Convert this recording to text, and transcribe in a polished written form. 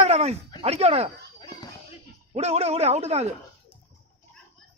அடிக்காடா, விடு விடு விடு, அவுட்டு தான் அது.